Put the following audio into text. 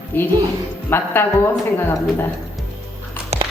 일이 맞다고 생각합니다.